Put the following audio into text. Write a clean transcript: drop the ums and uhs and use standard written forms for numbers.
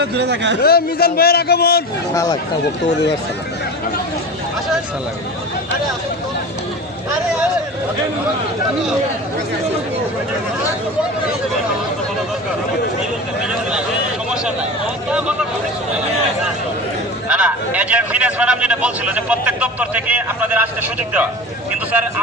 মিজান ভাইয়ের আগমন। বক্তব্য দেওয়ার। না না, AGM finance madam যেটা বলছিল যে প্রত্যেক দপ্তর থেকে আপনাদের আসতে সুযোগ দেওয়া, কিন্তু স্যার।